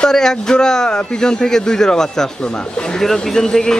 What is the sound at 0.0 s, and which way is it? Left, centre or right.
A man's voice, centre.